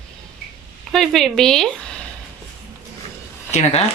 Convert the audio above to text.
Hi, baby. Kina ka?